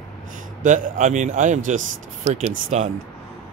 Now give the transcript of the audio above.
That, I mean, I am just freaking stunned.